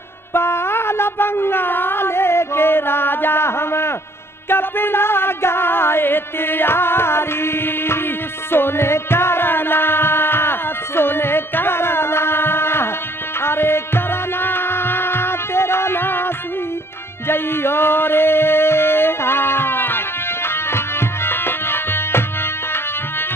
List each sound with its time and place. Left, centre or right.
0.3 s a sound: left
4.5 s music: left
17.3 s music: left